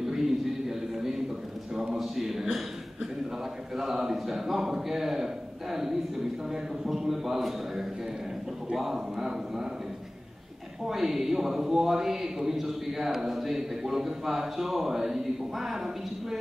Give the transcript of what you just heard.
I primi giri di allenamento che facevamo assieme, sempre là che pedalava, diceva no, perché te all'inizio mi stavi anche un po' sulle balle, sai, perché questo qua, Zanardi, Zanardi. E poi io vado fuori, comincio a spiegare alla gente quello che faccio e gli dico ma una bicicletta.